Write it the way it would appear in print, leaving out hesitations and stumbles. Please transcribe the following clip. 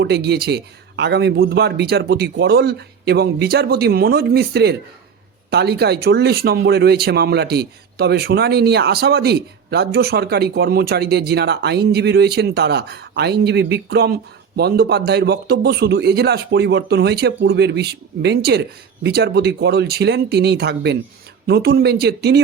কোর্টে গিয়েছে। আগামী বুধবার বিচারপতি করল এবং বিচারপতি মনোজ মিশ্রের তালিকায় 40 নম্বরে রয়েছে মামলাটি। তবে শুনানি নিয়ে আশাবাদী রাজ্য সরকারি কর্মচারীদের যিনারা আইনজীবী রয়েছেন তারা। আইনজীবী বিক্রম বন্দ্যোপাধ্যায়ের বক্তব্য, শুধু এজলাস পরিবর্তন হয়েছে, পূর্বের বেঞ্চের বিচারপতি করল ছিলেন, তিনিই থাকবেন। নতুন বেঞ্চে তিনি।